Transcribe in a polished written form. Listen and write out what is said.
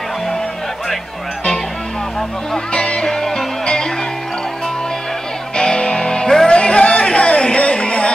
Hey, hey, hey, hey.